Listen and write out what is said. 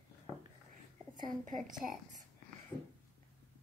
Some Purchase.